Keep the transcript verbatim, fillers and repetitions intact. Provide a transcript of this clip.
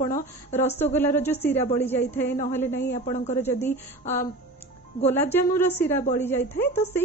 ଆପଣ ରସଗୋଲାର ଯେଉଁ ଶିରା ବଳି ଯାଇଥାଏ, ନହେଲେ ନାହିଁ ଆପଣଙ୍କର ଯଦି ଗୋଲାପଜାମୁର ଶିରା ବଳି ଯାଇଥାଏ, ତ ସେଇ।